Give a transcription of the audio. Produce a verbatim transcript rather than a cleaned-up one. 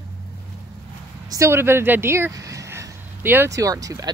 Still would have been a dead deer. The other two aren't too bad.